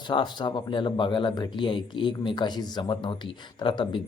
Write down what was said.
साफ साफ आपल्याला बघायला भेटली आहे की एकमेकाशी जमत नव्हती. तर आता बिग